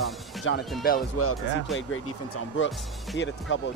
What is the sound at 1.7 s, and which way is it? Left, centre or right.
Speech, left.